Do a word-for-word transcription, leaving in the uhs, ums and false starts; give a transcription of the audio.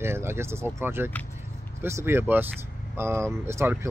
And I guess this whole project is basically a bust. Um, it started peeling.